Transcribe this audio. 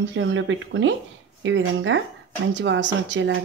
ఫ్లేమ్లో పెట్టుకుని ఈ విధంగా మంచి వాసన వచ్చేలాగా.